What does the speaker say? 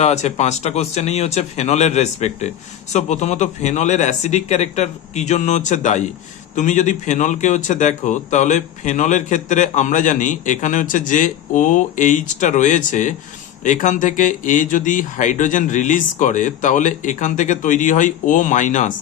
আছে, পাঁচটা কোশ্চেনই হচ্ছে ফেনলের রেসপেক্টে। সো প্রথমত ফেনলের অ্যাসিডিক ক্যারেক্টার কি জন্য হচ্ছে দায়ী? তুমি যদি ফেনলকে হচ্ছে দেখো, তাহলে ফেনলের ক্ষেত্রে আমরা জানি এখানে হচ্ছে যে OHটা রয়েছে, এখান থেকে এ যদি হাইড্রোজেন রিলিজ করে তাহলে এখান থেকে তৈরি হয় O-।